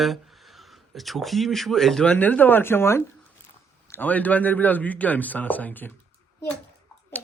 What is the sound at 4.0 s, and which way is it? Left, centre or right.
Speech, left.